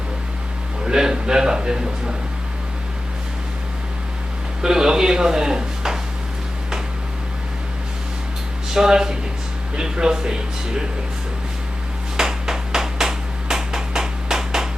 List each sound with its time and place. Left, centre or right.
0.9 s a man's voice: centre
4.6 s speech: centre
8.7 s a man's voice: centre
12.1 s a sound: centre